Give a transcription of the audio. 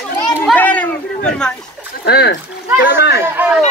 Silakan.